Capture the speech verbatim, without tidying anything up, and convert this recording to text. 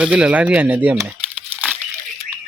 দিলে লাড়ি আনে দিই আমি।